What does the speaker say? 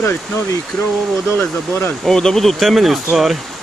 Novi krov, ovo dole zaboraviti. Ovo da budu temelji u stvari.